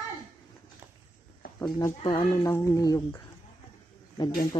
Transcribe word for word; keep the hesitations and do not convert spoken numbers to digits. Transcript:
Pag nagpaano ng niyog, lagyan pa.